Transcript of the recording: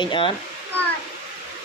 អត់? អត់។